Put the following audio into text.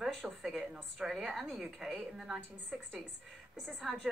Controversial figure in Australia and the UK in the 1960s. This is how